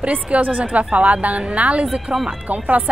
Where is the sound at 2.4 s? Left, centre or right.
Right.